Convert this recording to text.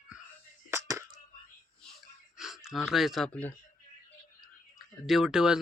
राहायचं आपलं देवटेवा.